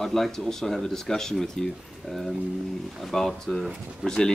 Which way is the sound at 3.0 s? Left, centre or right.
Centre.